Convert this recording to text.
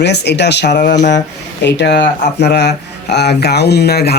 Dress, এটা সারারা না, এটা আপনারা গাউন না।